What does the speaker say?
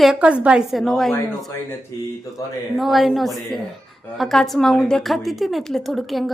એક જ ભાઈ છે, નવાઈનો. નવાઈનો કઈ નથી તો કરે. નવાઈનો જ છે. આ કાચમાં હું દેખાતી હતી ને એટલે થોડુંક એંગલ.